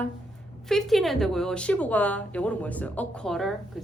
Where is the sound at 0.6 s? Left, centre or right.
Centre.